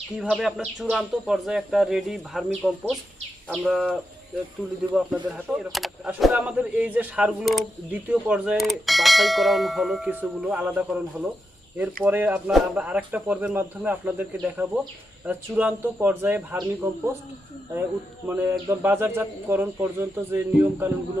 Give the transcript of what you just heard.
কিভাবে আপনার চূড়ান্ত পর্যায়ে একটা ready vermi compost আমরা তুলে দেবো আপনাদের হাতে। এরকম আসলে আমাদের এই যে সারগুলো দ্বিতীয় পর্যায়ে বাছাই করানো হলো, কিছুগুলো আলাদাকরণ হলো, এরপরে আমরা আরেকটা পর্বের মাধ্যমে আপনাদেরকে দেখাবো চূড়ান্ত পর্যায়ে ভার্মি কম্পোস্ট মানে একদম বাজারজাতকরণ পর্যন্ত যে নিয়ম কানুনগুলো।